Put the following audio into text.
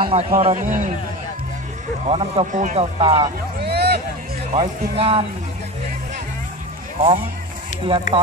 มาธรณี ขอนำเจ้าปู่เจ้าตา ขอให้ทีมงาน ของเสียต่อ